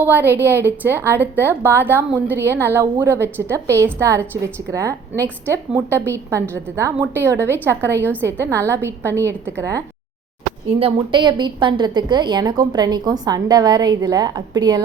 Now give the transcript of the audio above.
Goa ready ஆகிடுச்சு. அடுத்து பாதாம் முந்திரியை நல்லா ஊற வச்சுட்டு பேஸ்ட்டாக அரைச்சி வச்சுக்கிறேன். நெக்ஸ்ட் ஸ்டெப் முட்டை பீட் பண்ணுறது தான். முட்டையோடவே சர்க்கரையும் சேர்த்து நல்லா பீட் பண்ணி எடுத்துக்கிறேன். இந்த முட்டையை பீட் பண்ணுறதுக்கு எனக்கும் பிரணிக்கும் சண்டை வேறு இதில். அப்படியெல்லாம்.